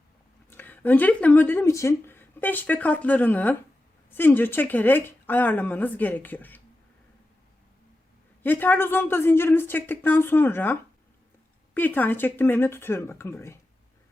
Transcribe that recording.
Öncelikle modelim için 5 ve katlarını zincir çekerek ayarlamanız gerekiyor. Yeterli uzunlukta zincirimizi çektikten sonra bir tane çektim, elimle tutuyorum bakın burayı.